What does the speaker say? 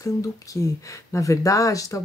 O quê? Na verdade, está